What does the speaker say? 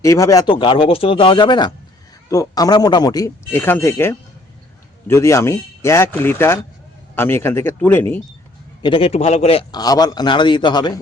এইভাবে এত গাঢ় অবস্থা তো দেওয়া যাবে না। তো আমরা মোটামুটি এখান থেকে যদি আমি 1 লিটার আমি এখান থেকে তুলে নিই, এটাকে একটু ভালো করে আবার নাড়া দিতে হবে।